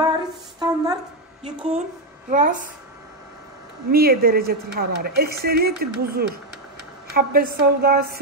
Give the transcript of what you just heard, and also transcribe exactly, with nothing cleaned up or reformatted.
بارد standart يكون راس مية درجة الحرارة. أكثرية البذور حبة سوداء.